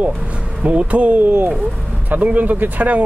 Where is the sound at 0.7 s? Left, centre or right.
Right.